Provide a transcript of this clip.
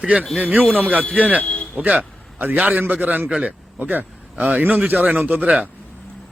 ಅತ್ತಿಗೆ, ನೀವು ನಮ್ಗೆ ಅತ್ತಿಗೆನೆ. ಓಕೆ, ಅದು ಯಾರು ಏನ್ ಬೇಕಾದ್ರೆ ಅನ್ಕೊಳ್ಳಿ. ಓಕೆ, ಇನ್ನೊಂದು ವಿಚಾರ ಏನು ಅಂತಂದ್ರೆ.